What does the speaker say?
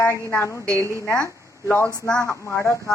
ಹಾಗಾಗಿ ನಾನು ಡೈಲಿನ ವ್ಲಾಗ್ಸ್ನ ಮಾಡೋಕೆ.